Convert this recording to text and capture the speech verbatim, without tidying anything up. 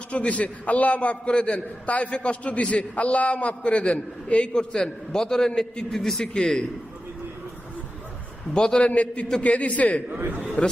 কষ্ট দিছে, আল্লাহ মাফ করে দেন। তাইফে কষ্ট দিছে, আল্লাহ মাফ করে দেন। এই করছেন। বদরের নেতৃত্ব দিছে কে? বদরের নেতৃত্ব কে দিছে?